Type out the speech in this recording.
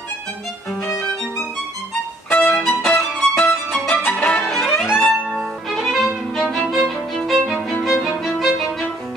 (no speech)